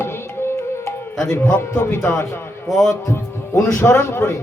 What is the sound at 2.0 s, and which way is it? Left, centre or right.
Speech, left.